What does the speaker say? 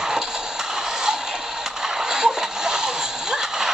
我感觉好极了。